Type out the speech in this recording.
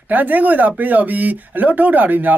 ဒဏ်ကြေးငွေသာပေးလျော်ပြီး အလုပ်ထုတ်တာတွေများ